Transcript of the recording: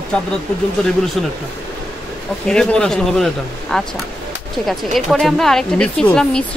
চাঁদ রাত পর্যন্ত রেভলিউশন একটা। ওকে, ঈদের পর আসলে হবে না এটা। আচ্ছা ঠিক আছে, এরপরে আমরা আরেকটা দেখিয়েছিলাম মিস।